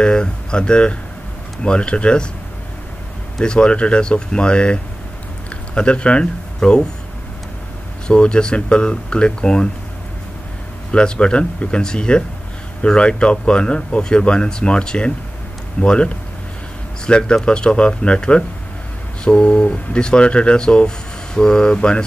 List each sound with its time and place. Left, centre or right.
0.0 s speech: centre
3.3 s speech: centre
5.8 s speech: left
8.1 s speech: centre
10.9 s speech: centre